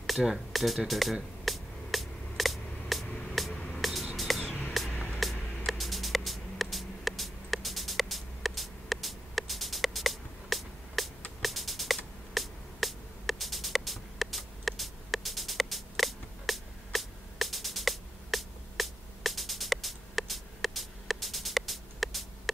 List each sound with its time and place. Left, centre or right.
0.0 s speech: centre
1.4 s music: centre
3.1 s music: left
3.8 s a sound: centre
4.7 s music: centre